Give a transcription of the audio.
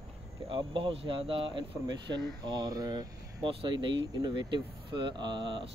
कि आप बहुत ज़्यादा इंफॉर्मेशन और बहुत सारी नई इनोवेटिव।